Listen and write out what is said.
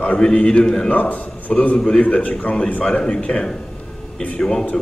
Are really hidden and not. For those who believe that you can't modify them, you can, if you want to.